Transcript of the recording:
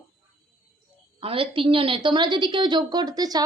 আমাদের তিনজনে। তোমরা যদি কেউ যোগ করতে চাও।